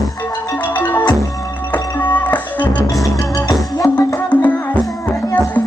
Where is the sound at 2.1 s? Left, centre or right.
Centre.